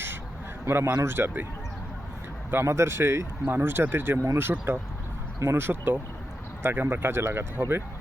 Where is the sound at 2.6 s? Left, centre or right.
Right.